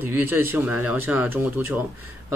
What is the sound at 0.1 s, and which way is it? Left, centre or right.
Speech, centre.